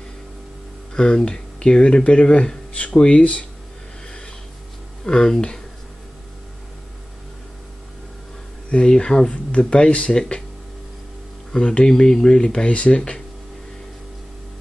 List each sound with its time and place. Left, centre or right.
0.9 s speech: left
3.1 s speech: left
5.0 s speech: centre
8.6 s speech: left
11.5 s speech: left